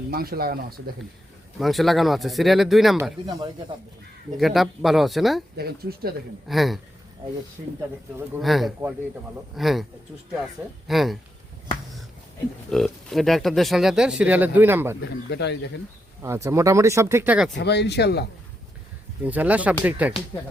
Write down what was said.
মাংস লাগানো আছে দেখেন। মাংস লাগানো আছে। সিরিয়ালের 2 number. 2 number, get up দেখেন। গেট আপ ভালো আছে না? দেখেন চুষটা দেখেন। হ্যাঁ। এই যে শিংটা দেখতে হবে গরুর, কোয়ালিটি এটা ভালো। হ্যাঁ। এই চুষটা আছে। হ্যাঁ, এটা একটা দেশাল জাতের, সিরিয়ালের 2 নাম্বার। দেখেন ব্যাটারি দেখেন। আচ্ছা, মোটামুটি সব ঠিকঠাক আছে? হ্যাঁ ভাই, ইনশাল্লাহ। ইনশাল্লাহ সব ঠিকঠাক। ঠিকঠাক।